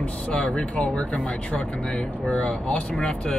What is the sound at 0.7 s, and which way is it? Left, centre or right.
Speech, left.